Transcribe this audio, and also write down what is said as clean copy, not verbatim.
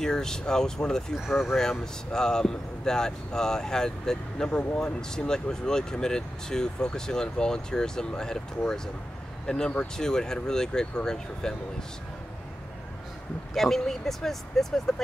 Years was one of the few programs that had that number one seemed like it was really committed to focusing on volunteerism ahead of tourism, and number two, it had really great programs for families. Yeah, I mean, this was the place.